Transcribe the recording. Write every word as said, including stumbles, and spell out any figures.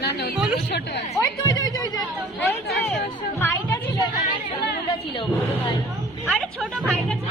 ছোট। ওই তো, ওই তো, ওই তো, ওই যে ওই যে ভাইটা ছিল এখানে। ছিল। আরে ছোট ভাইটা।